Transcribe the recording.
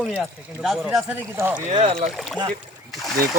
আছে কিন্তু। জাল ছিঁড়া আছে নাকি তো?